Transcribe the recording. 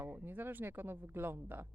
Niezależnie jak ono wygląda.